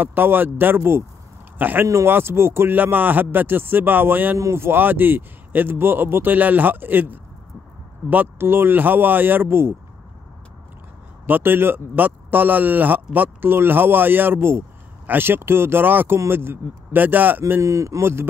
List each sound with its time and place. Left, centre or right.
0.0 s speech: right
1.6 s speech: right
2.0 s speech: right
2.7 s speech: right
8.5 s speech: right
11.2 s speech: right
17.6 s speech: right